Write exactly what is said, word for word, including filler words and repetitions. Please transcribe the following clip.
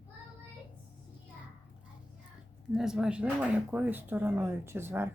Неважливо, якою стороною, чи зверху.